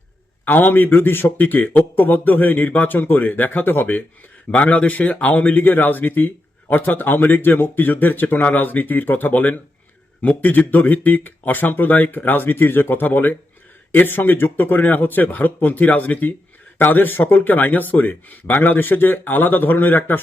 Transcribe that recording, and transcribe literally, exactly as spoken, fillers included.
আওয়ামী বিরোধী শক্তিকে ঐক্যবদ্ধ হয়ে নির্বাচন করে দেখাতে হবে বাংলাদেশে আওয়ামী লীগের রাজনীতি, অর্থাৎ আওয়ামী লীগ যে মুক্তিযুদ্ধের চেতনার রাজনীতির কথা বলেন, মুক্তিযুদ্ধ ভিত্তিক অসাম্প্রদায়িক রাজনীতির যে কথা বলে, এর সঙ্গে যুক্ত করে নেওয়া হচ্ছে ভারতপন্থী রাজনীতি। তাদের সকলকে মাইনাস করে বাংলাদেশে যে আলাদা ধরনের একটা।